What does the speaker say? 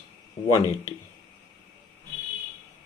180.